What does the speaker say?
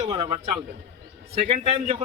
আবার চালবেন। Second time যখন।